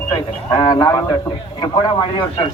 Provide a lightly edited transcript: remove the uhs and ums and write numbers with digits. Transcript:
ನಾವು ಕೂಡ ಮಾಡಿದೇವ್ರಿ ಸರ್.